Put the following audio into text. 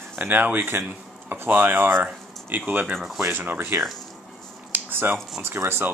And now we can apply our equilibrium equation over here. So let's give ourselves